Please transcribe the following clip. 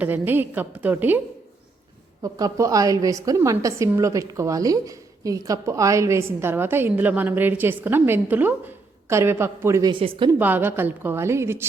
ఈ కప్పుతోటి ఒక cup oil వేసుకొని మంట సిమ్లో పెట్టుకోవాలి. ఈ కప్పు ఆయిల్ వేసిన తర్వాత ఇందులో మనం రెడీ చేసుకున్న మెంతులు, కరివేపాకు పొడి వేసేసుకొని బాగా కలుపుకోవాలి. ఇది.